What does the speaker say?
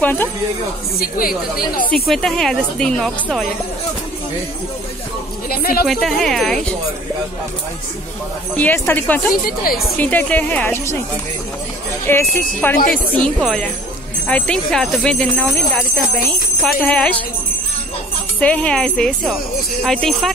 Quanto? 50, de inox. R$ 50 esse de inox, olha. R$ 50. E esse tá de quanto? 33. R$ 33, gente. Esse 45, olha. Aí tem prato vendendo na unidade também. R$ 4. R$ 6 esse, ó. Aí tem faca.